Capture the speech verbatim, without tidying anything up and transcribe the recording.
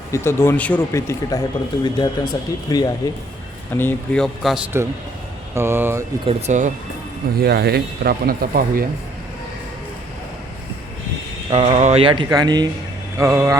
इथं दोनशे रुपये तिकीट आहे, परंतु विद्यार्थ्यांसाठी फ्री आहे आणि free of caste इकडचं हे आहे. तर आपण आता पाहूया अ, या ठिकाणी अ,